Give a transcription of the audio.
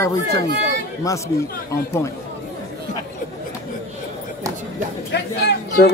Everything must be on point.